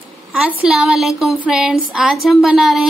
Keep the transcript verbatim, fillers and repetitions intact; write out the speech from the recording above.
अस्सलाम वालेकुम फ्रेंड्स, आज हम बना रहे।